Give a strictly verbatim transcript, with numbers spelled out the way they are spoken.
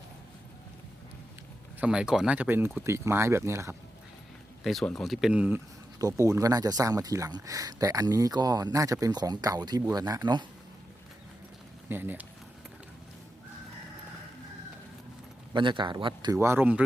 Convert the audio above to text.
สมัยก่อนน่าจะเป็นกุฏิไม้แบบนี้แหละครับ ในส่วนของที่เป็นตัวปูนก็น่าจะสร้างมาทีหลัง แต่อันนี้ก็น่าจะเป็นของเก่าที่บูรณะเนาะ เนี่ยเนี่ย บรรยากาศวัดถือว่าร่มรื่น